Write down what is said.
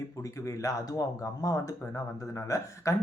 பிடிக்கவே இல்ல. அதுவும் அவங்க அம்மா வந்து பார்த்தீங்கன்னா வந்ததுனால.